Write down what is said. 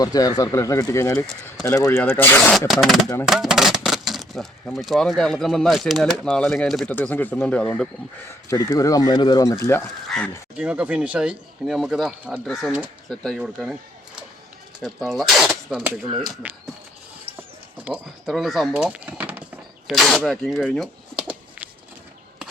കുറച്ച് air circulation കിട്ടിക്കഴിഞ്ഞാൽ ഇല കൊഴിയാതെ എത്താൻ വേണ്ടിയിട്ടാണ്. മിക്കവാറും കേരളത്തിൽ നമ്മൾ ഇന്ന് അയച്ചു കഴിഞ്ഞാൽ നാളെ അല്ലെങ്കിൽ അതിന്റെ പിറ്റേ ദിവസം കിട്ടുന്നുണ്ട്. അതുകൊണ്ട് ചെടിക്ക് ഒരു കംപ്ലൈൻറ്റ് ഇതുവരെ വന്നിട്ടില്ല. പാക്കിങ്ങൊക്കെ ഫിനിഷായി. ഇനി നമുക്കിതാ അഡ്രസ്സ് ഒന്ന് സെറ്റാക്കി കൊടുക്കാണ് എത്താനുള്ള സ്ഥലത്തേക്കുള്ളത്. അപ്പോൾ ഇത്രയുള്ള സംഭവം. ചെടിയുടെ പാക്കിങ് കഴിഞ്ഞു.